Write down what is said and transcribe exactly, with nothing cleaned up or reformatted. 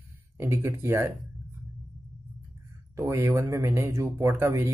Indicate किया है। तो ए वन में मैंने जो पोर्ट का वेरिएबल।